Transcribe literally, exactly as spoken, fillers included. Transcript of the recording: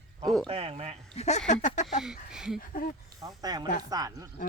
ของแต่งแม่ ของแต่งมันสั่น